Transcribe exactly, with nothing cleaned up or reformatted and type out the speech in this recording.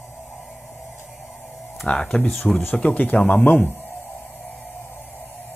Ah, que absurdo. Isso aqui é o que que é? Uma mão?